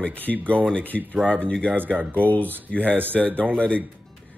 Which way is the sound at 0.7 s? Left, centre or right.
Left.